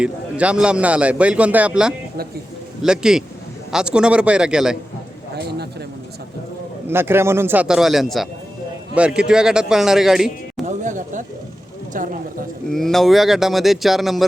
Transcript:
जाम लांबनं आलाय. बैल कोणता आहे आपला? लकी. लकी. आज कोणाबर पैरा केलाय? आहे नखरे म्हणून सातारा. नखऱ्या म्हणून सातारवाल्यांचा. बरं, कितव्या गटात पळणार आहे गाडी? नवव्या गटात 4 नंबर तास. नवव्या गटामध्ये 4 नंबर.